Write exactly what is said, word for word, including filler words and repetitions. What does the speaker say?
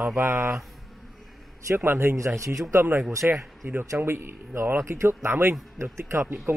Và chiếc màn hình giải trí trung tâm này của xe thì được trang bị đó là kích thước tám inch, được tích hợp những công.